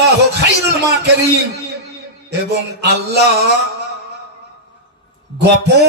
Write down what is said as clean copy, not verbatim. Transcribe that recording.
খায়রুল মাকিরিন, এবং আল্লাহ গোপন।